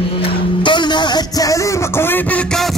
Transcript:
قلنا التعليم قوي بالكفاءة.